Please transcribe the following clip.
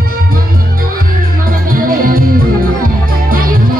Mama Ali, Mama Gali. Ayo.